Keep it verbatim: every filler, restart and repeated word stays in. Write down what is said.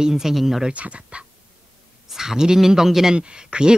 인생 행로를 찾았다. 삼일인민봉기는 그의